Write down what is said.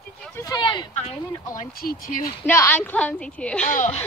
Did you just say I'm an auntie too? No, I'm clumsy too. Oh.